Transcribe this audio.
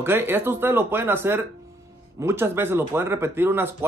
Ok, esto ustedes lo pueden hacer muchas veces, lo pueden repetir unas 4.